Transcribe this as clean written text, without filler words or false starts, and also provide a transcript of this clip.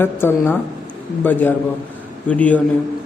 તલના બજાર ભાવ. વિડીયોને.